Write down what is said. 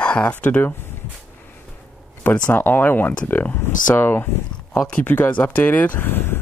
Have to do, but it's not all I want to do. So I'll keep you guys updated.